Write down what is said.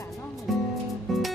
เนาะมื้อนี้